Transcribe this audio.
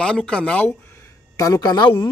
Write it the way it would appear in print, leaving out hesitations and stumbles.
Lá no canal, tá no canal 1.